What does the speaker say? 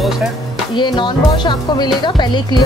ये non wash आपको मिलेगा, पहले क्लियर।